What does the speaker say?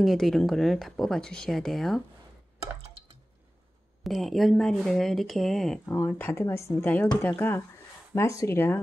등에도 이런 거를 다 뽑아 주셔야 돼요. 네, 10마리를 이렇게 다듬었습니다. 여기다가 맛술이랑